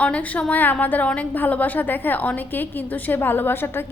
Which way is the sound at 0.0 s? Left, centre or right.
Centre.